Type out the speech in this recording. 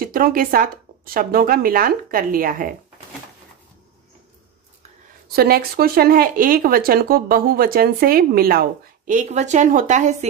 चित्रों के साथ शब्दों का मिलान कर लिया है। So next question है, एक वचन को बहुवचन से मिलाओ। एक वचन होता है।